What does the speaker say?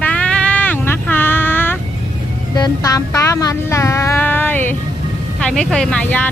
บ้างนะคะ เดินตามป้ามันเลย ใครไม่เคยมาย่าน